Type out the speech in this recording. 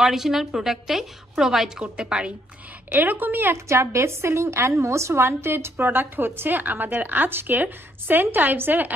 Original প্রোডাক্টটাই provide করতে পারি। এরকমই একটা best selling and most wanted product হচ্ছে আমাদের আজকের সেন্ট আইভসের।